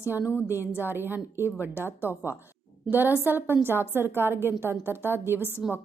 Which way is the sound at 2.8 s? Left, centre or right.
Right.